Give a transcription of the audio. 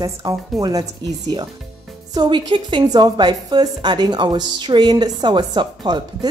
A whole lot easier. So we kick things off by first adding our strained soursop pulp.